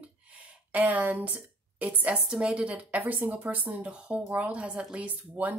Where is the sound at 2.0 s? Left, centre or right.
Right.